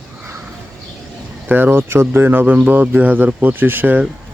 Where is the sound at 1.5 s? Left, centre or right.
Right.